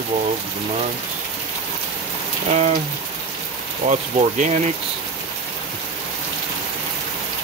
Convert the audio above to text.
Over the months. Lots of organics.